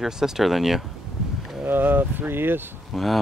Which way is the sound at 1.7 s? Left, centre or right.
Right.